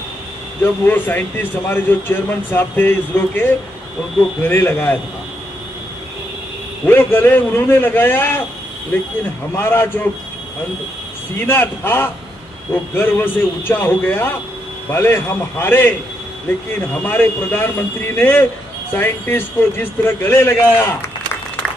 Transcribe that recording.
जब वो साइंटिस्ट हमारे जो चेयरमैन साहब थे इसरो के, उनको गले लगाया था। वो गले उन्होंने लगाया, लेकिन हमारा जो सीना था वो गर्व से ऊंचा हो गया। भले हम हारे, लेकिन हमारे प्रधानमंत्री ने साइंटिस्ट को जिस तरह गले लगाया।